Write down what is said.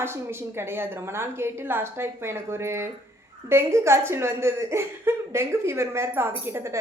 Washing machine கிடையாது. ரொம்ப நாள் கேட்டு லாஸ்ட்டாக இப்போ எனக்கு ஒரு டெங்கு காய்ச்சல் வந்தது. டெங்கு ஃபீவர் மாதிரி தான் அது கிட்டத்தட்ட.